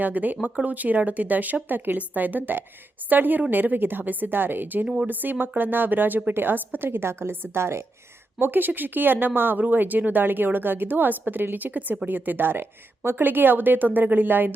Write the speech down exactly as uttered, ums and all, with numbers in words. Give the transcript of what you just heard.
ಆಗಿದೆ. ಮಕ್ಕಳು ಚೀರಾಡುತ್ತಿದ್ದ ಶಬ್ದ ಕೇಳಿಸ್ತಾ ಇದ್ದಂತೆ ಸ್ಥಳೀಯರು ನೆರವಿಗೆ ಧಾವಿಸಿದ್ದಾರೆ. ಜೇನು ಓಡಿಸಿ ಮಕ್ಕಳನ್ನ ವಿರಾಜಪೇಟೆ ಆಸ್ಪತ್ರೆಗೆ ದಾಖಲಿಸಿದ್ದಾರೆ. ಮುಖ್ಯ ಶಿಕ್ಷಕಿ ಅನ್ನಮ್ಮ ಅವರು ಹೆಜ್ಜೇನು ದಾಳಿಗೆ ಒಳಗಾಗಿದ್ದು ಆಸ್ಪತ್ರೆಯಲ್ಲಿ ಚಿಕಿತ್ಸೆ ಪಡೆಯುತ್ತಿದ್ದಾರೆ. ಮಕ್ಕಳಿಗೆ ಯಾವುದೇ ತೊಂದರೆಗಳಿಲ್ಲ ಎಂದು.